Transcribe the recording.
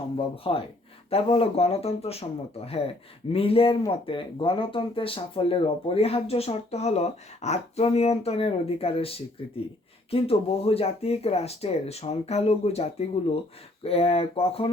সম্ভব হয়। তারপর হলো গণতন্ত্র সম্মত। হ্যাঁ, মিলের মতে গণতন্ত্রের সাফল্যের অপরিহার্য শর্ত হলো আত্মনিয়ন্ত্রণের অধিকারের স্বীকৃতি। কিন্তু বহুজাতিক রাষ্ট্রের সংখ্যালঘু জাতিগুলো কখনো।